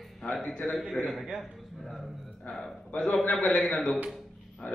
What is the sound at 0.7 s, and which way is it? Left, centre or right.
Speech, centre.